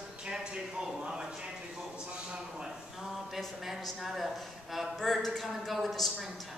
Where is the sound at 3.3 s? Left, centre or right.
Centre.